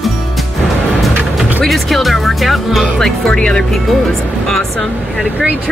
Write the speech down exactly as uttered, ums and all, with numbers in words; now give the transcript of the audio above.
We just killed our workout along with like forty other people. It was awesome. Had a great trip.